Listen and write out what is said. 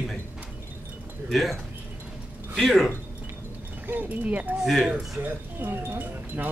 Me. Yeah. Peter. Yes. Yes. No.